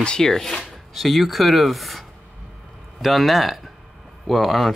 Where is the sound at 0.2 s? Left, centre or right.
Centre.